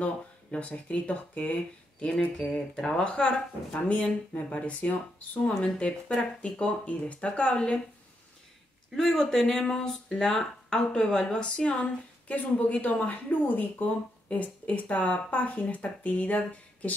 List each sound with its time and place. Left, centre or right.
0.0 s speech: left
8.9 s speech: centre; by 16.9 s left